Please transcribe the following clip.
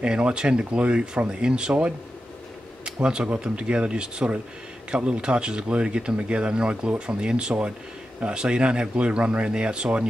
And I tend to glue from the inside. Once I got them together, just sort of a couple little touches of glue to get them together, and then I glue it from the inside, so you don't have glue run around the outside and